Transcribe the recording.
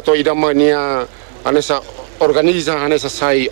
To'o ida mak nia hanesan organiza hanesan sai.